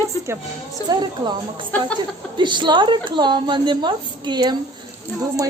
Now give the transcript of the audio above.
З ким. Це реклама, кстати. Пішла реклама, нема з ким. Думаю.